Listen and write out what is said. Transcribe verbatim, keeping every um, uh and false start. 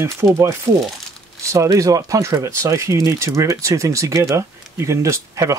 And four by four. So these are like punch rivets, so if you need to rivet two things together, you can just have a